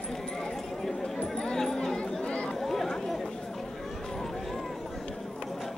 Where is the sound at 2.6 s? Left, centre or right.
Centre.